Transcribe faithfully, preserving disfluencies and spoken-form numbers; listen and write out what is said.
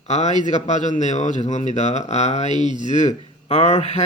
Eyes가 빠졌네요. 죄송합니다. Eyes are.